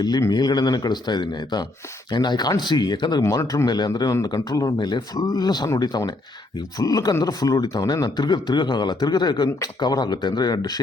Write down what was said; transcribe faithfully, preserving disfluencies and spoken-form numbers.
ಇಲ್ಲಿ ಮೇಲ್ಗಡೆಯಿಂದನೇ ಕಳಿಸ್ತಾ ಇದ್ದೀನಿ, ಆಯಿತಾ? And I can't see, ಯಾಕಂದರೆ ಮಾನಿಟ್ರ್ ಮೇಲೆ, ಅಂದರೆ ನನ್ನ ಕಂಟ್ರೋಲರ್ ಮೇಲೆ ಫುಲ್ ಸನ್ ಹೊಡಿತಾವನೆ. ಈಗ ಫುಲ್ ಅಂದ್ರೆ ಫುಲ್ ಹೊಡಿತಾವನೆ. ನಾನು ತಿರ್ಗ ತಿರ್ಗೋಕ್ಕಾಗಲ್ಲ. ತಿರ್ಗರೆ ಕವರ್ ಆಗುತ್ತೆ, ಅಂದರೆ.